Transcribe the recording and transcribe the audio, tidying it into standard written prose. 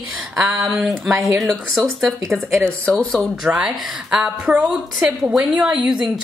My hair looks so stiff because it is so dry. Pro tip, when you are using